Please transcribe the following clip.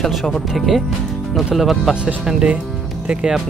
শহর থেকে নথুল্লাবাদ বাস স্ট্যান্ডে থেকে।